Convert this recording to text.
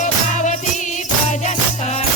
ભાવથી ભજન.